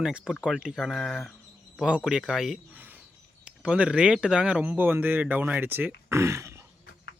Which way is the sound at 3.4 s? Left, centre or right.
Centre.